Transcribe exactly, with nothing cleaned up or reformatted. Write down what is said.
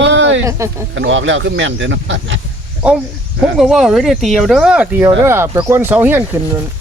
ยคันออกแล้วคือแม่นเด้อเนาะ เอาผมก็ว่าไว้ได้เตียวเด้อเตียวเด้อไปกวนเสาเฮียนขึ้น